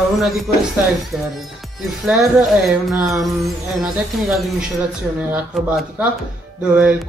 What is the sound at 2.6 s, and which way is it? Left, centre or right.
Speech, centre.